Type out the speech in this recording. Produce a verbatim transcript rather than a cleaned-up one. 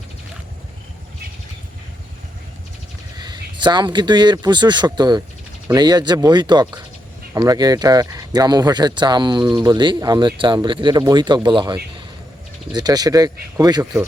চাম কিন্তু এর প্রচুর শক্ত, মানে ইয়ার যে বহিত্বক, আমরাকে এটা গ্রাম্য ভাষায় চাম বলি, আমের চাম বলি, কিন্তু এটা বহিত্বক বলা হয় যেটা, সেটা খুবই শক্ত।